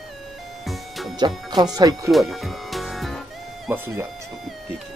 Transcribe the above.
若干サイクルは良くなります。まあ、それじゃあちょっと打っていき